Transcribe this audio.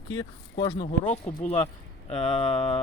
Кожного року була.